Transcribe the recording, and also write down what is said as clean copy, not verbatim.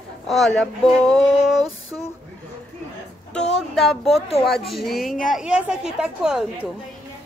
Olha, bolso, toda abotoadinha. E essa aqui tá quanto?